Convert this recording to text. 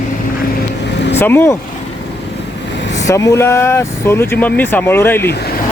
समू, Samula सोनूची mummy सांभाळू राहिली.